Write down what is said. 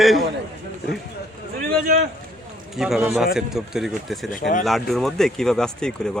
কিভাবে মাছের টোপ তৈরি করতেছে দেখেন, লাড্ডুর মধ্যে কিভাবে আস্তেই করে।